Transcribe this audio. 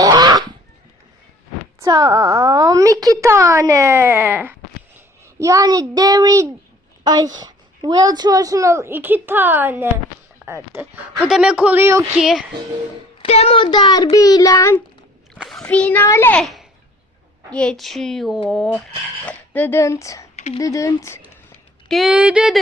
Tam iki tane. Yani Derry ay Welsh National iki tane. Bu demek oluyor ki Demo Derby ile finale geçiyor. Dıdınt dıdınt. Dıdınt.